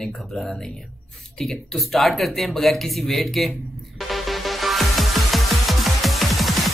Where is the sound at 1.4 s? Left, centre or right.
Centre.